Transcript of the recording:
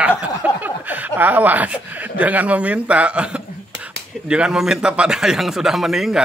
Awas, jangan meminta. Jangan meminta pada yang sudah meninggal.